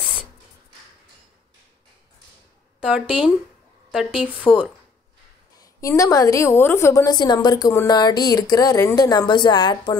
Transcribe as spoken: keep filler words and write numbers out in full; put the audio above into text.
Thirteen thirty four. இந்த மாதிரி ஒரு ஃபிபோனச்சி நம்பருக்கு முன்னாடி இருக்கிற ரெண்டு நம்பர்ஸை ஆட் பண்ண.